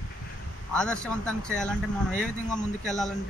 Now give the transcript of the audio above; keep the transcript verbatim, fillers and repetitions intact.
ఆదర్శవంతంగా చేయాలంటే మనం ఏ విధంగా ముందుకెళ్ళాలంటే.